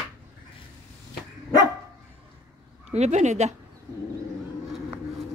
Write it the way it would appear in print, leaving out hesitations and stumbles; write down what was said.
لبن ده.